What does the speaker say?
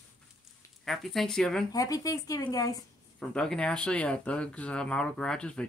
Happy Thanksgiving. Happy Thanksgiving, guys. From Doug and Ashley at Doug's Model Garages.